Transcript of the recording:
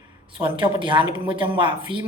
ส่วนเจ้าปาฏิหาริย์นี่เป็นมวยจังหวะฝี